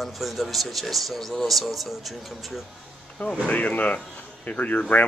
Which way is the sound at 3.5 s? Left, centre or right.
Left.